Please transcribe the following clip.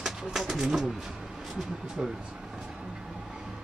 Я не боюсь. Тут не кусаються.